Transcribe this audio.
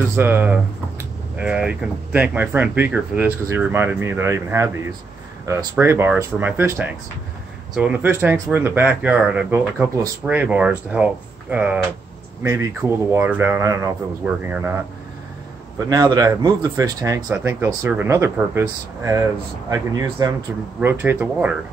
You can thank my friend Beaker for this because he reminded me that I even had these spray bars for my fish tanks. So when the fish tanks were in the backyard, I built a couple of spray bars to help maybe cool the water down. I don't know if it was working or not. But now that I have moved the fish tanks, I think they'll serve another purpose, as I can use them to rotate the water.